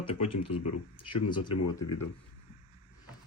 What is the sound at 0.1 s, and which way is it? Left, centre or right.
Speech, left.